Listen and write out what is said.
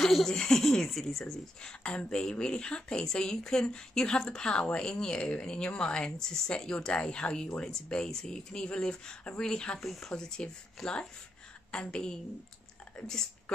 And you silly sausage, and be really happy. So you have the power in you and in your mind to set your day how you want it to be. So you can either live a really happy, positive life and be just